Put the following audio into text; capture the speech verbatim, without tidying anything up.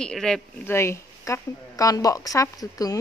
Rệp dày, các con bọ sáp cứng.